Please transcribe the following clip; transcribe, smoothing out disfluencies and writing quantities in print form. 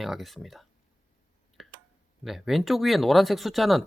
진행하겠습니다. 네, 왼쪽 위에 노란색 숫자는